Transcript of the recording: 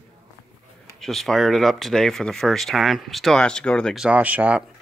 Just fired it up today for the first time. Still has to go to the exhaust shop.